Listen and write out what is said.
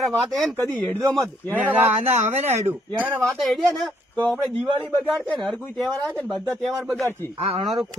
વાત એમ કદી હેડજો મત. ના ના, હવે ના હેડું. એના વાત હેડ્યા ને તો આપણે દિવાળી બગાડશે ને, હર કોઈ તહેવાર આવે છે ને બધા તહેવાર બગાડશે. આ અણારો.